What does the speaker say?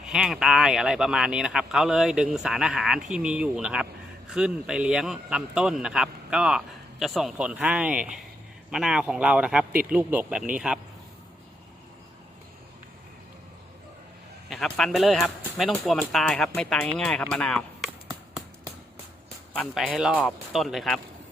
แห้งตายอะไรประมาณนี้นะครับเขาเลยดึงสารอาหารที่มีอยู่นะครับ ขึ้นไปเลี้ยงลำต้นนะครับ ก็จะส่งผลให้ มะนาวของเรานะครับ ติดลูกดกแบบนี้ครับ นะครับ ฟันไปเลยครับ ไม่ต้องกลัวมันตายครับ ไม่ตายง่ายๆครับมะนาว ฟันไปให้รอบต้นเลยครับ